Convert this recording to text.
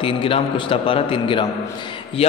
3 ग्राम, कुश्ता पारा 3 ग्राम। या।